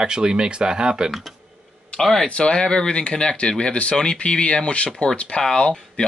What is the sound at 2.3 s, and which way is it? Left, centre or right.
Speech, left.